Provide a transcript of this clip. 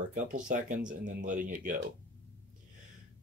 A couple seconds and then letting it go.